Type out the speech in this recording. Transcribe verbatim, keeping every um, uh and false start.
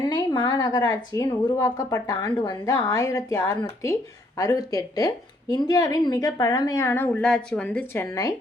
சென்னை மாநகராட்சியின் உருவாக்கப்பட்ட ஆண்டு வந்து ஆயிரத்தி அறுநூற்றி அறுபத்தெட்டு. இந்தியாவின் மிக பழமையான உள்ளாட்சி வந்து சென்னை.